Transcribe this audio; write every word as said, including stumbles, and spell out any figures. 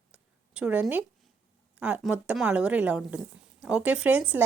చూడండి, మొత్తం all over ఇలా ఉంటుంది. Okay friends.